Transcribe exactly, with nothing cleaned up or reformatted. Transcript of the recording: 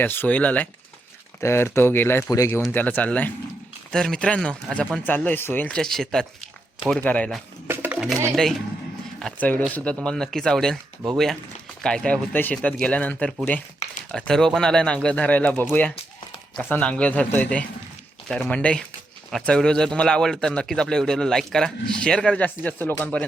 सोहेल आलाय, तर तो गेलाय पुढे घेऊन, त्याला चाललाय. तर मित्रांनो, आज आपण चाललोय सोहेलच्या शेतात फोड करायला. आणि मंडई, आजचा व्हिडिओसुद्धा तुम्हाला नक्कीच आवडेल. बघूया काय काय होतंय शेतात गेल्यानंतर पुढे. अथर्व पण आलाय नांगर धरायला, बघूया कसा नांगर धरतोय ते. तर मंडई, आजचा व्हिडिओ जर तुम्हाला आवडला तर नक्कीच आपल्या व्हिडिओला लाईक करा, शेअर करा जास्तीत जास्त लोकांपर्यंत.